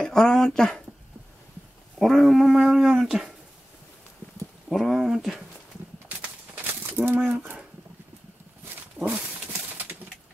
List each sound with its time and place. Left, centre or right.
0.0 s speech: centre
2.0 s speech: centre
4.6 s speech: centre
6.0 s a sound: right
9.0 s horse: right